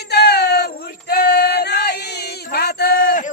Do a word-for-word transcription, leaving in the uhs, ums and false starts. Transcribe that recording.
उष्ट नाही खात.